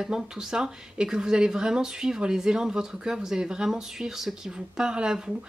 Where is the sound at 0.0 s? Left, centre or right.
Centre.